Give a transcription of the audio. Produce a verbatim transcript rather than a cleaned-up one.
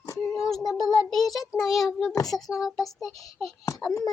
Нужно было бежать, но я влюбился снова постоянно.